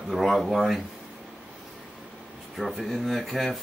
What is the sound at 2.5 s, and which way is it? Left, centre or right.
Speech, centre.